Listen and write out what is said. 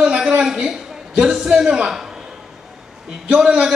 నగరానికి జెరూసలేమే మార్గం. విజయవాడ నగరం.